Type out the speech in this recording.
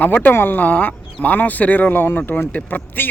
నవ్వటం వలన మానవ శరీరంలో ఉన్నటువంటి ప్రతి